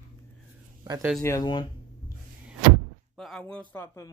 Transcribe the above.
Right there's the other one. But I will start putting